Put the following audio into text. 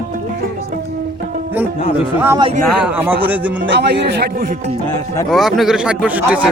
না, আমাকে যেমন নাকি 60-65। ও, আপনি করে 60-65।